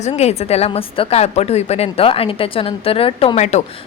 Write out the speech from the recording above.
भाजून घ्यायचं त्याला मस्त काळपट होईपर्यंत आणि त्याच्यानंतर टोमॅटो.